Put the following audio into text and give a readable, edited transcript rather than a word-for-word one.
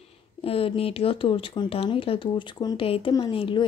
నీట్గా తుడుచుకుంటాను. ఇట్లా తుడుచుకుంటే అయితే మన ఇల్లు.